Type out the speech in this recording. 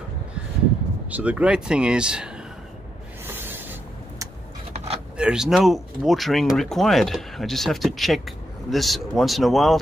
So the great thing is there is no watering required. I just have to check this once in a while.